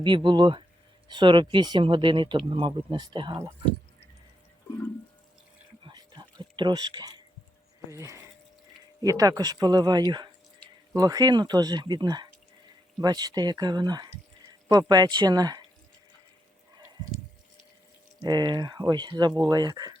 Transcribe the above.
Було 48 годин, і то б, мабуть, не встигала б. Ось так от трошки. І також поливаю лохину, теж бідна. Бачите, яка вона попечена. Ой, забула як.